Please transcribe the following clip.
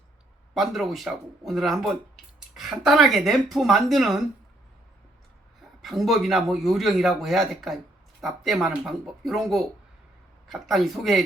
만들어 보시라고 오늘은 한번 간단하게 램프 만드는 방법이나 뭐 요령이라고 해야 될까요? 납땜하는 방법 이런 거 간단히 소개해.